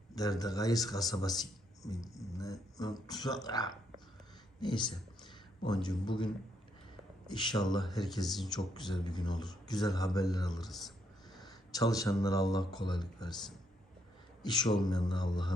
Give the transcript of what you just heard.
Derdegayız kasabası. Neyse. Boncuğum, bugün inşallah herkes için çok güzel bir gün olur. Güzel haberler alırız. Çalışanlara Allah kolaylık versin. İş olmayanlara Allah'a.